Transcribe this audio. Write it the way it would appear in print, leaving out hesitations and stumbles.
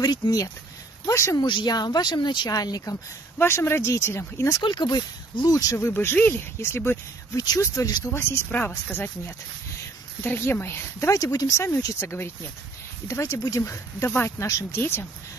Говорить «нет» вашим мужьям, вашим начальникам, вашим родителям. И насколько бы лучше вы бы жили, если бы вы чувствовали, что у вас есть право сказать «нет». Дорогие мои, давайте будем сами учиться говорить «нет». И давайте будем давать нашим детям